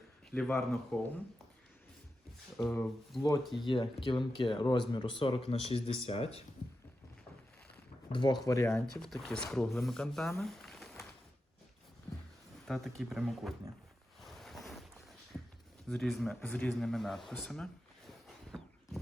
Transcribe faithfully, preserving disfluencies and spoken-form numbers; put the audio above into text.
Livarno Home. Е, В лоті є килимки розміру сорок на шістдесят. Двох варіантів, такі з круглими кантами та такі прямокутні. З різними, з різними надписами.